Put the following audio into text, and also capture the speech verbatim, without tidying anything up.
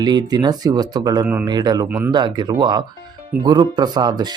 ದಿನಸಿ ವಸ್ತುಗಳನ್ನು ನೀಡಲು ಮುಂದಾಗಿರುವ ಗುರುಪ್ರಸಾದ್.